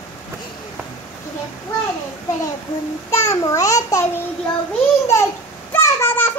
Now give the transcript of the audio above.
Que pueden preguntamos este video.